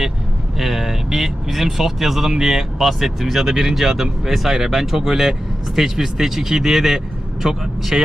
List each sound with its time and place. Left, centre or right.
0.6 s speech: centre